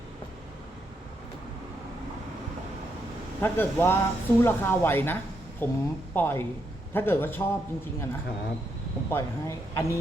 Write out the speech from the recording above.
ถ้าเกิดว่าสู้ราคาไหวนะ ผมปล่อย ถ้าเกิดว่าชอบจริงๆอะนะ ครับ ผมปล่อยให้อันนี้